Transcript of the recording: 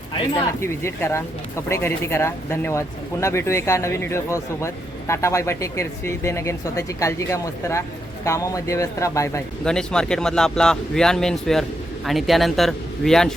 एकदा नक्की व्हिजिट करा, कपडे खरेदी करा. धन्यवाद. पुन्हा भेटू एका नवीन व्हिडिओ सोबत. Tata, bye bye, take care, see then again. स्वतःची काळजी घ्या, मस्त राहा, कामामध्ये व्यस्त राहा. Bye bye. Ganesh मार्केटमधला आपला विहान मेन्स वेअर आणि त्यानंतर विहान.